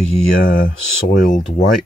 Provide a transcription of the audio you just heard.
The soiled wipe.